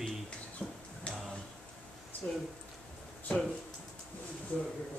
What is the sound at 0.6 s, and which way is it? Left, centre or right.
Music, left.